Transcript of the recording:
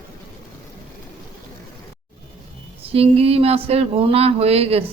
চিংড়ি মাছের ভুনা হয়ে গেছে।